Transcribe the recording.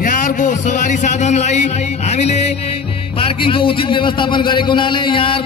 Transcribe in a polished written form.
यहाँहरूको सवारी साधनलाई हामीले पार्किङको उचित व्यवस्थापन गरेको हुनाले यहाँ।